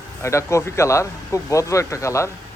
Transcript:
এটা coffee colour, খুব ভদ্র একটা কালার।